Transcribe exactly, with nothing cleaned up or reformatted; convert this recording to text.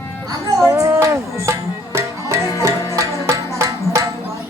আমরা হয়েছি আমাদের কেমন করে।